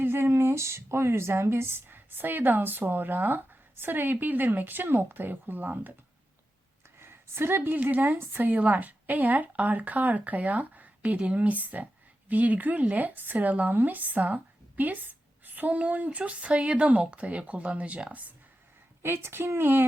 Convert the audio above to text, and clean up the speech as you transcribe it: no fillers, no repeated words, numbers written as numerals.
Bildirmiş. O yüzden biz sayıdan sonra sırayı bildirmek için noktayı kullandık. Sıra bildirilen sayılar eğer arka arkaya verilmişse, virgülle sıralanmışsa biz sonuncu sayıda noktayı kullanacağız. Etkinliğe.